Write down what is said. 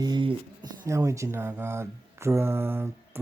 မျှဝေချင်တာက drone.